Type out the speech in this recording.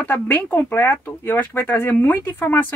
Tá bem completo e eu acho que vai trazer muita informação.